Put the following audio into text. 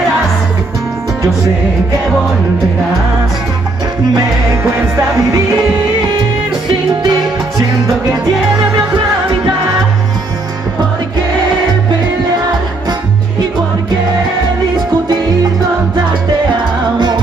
Yo sé que volverás. Me cuesta vivir sin ti. Siento que tiene mi otra mitad. ¿Por qué pelear? ¿Y por qué discutir? Tonta, te amo.